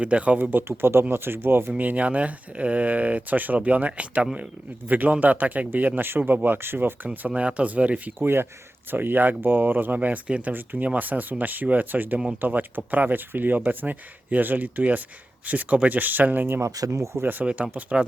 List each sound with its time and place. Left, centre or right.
0.0 s speech: right
1.8 s speech: right
16.9 s speech: right
17.4 s speech: right